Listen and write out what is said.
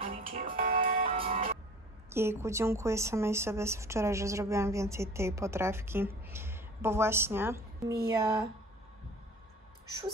Jejku, dziękuję samej sobie za wczoraj, że zrobiłam więcej tej potrawki, bo właśnie mija.